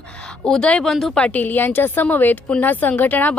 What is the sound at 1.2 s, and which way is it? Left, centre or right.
A woman's voice, left.